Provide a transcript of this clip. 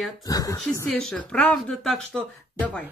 Это чистейшая правда, так что давай.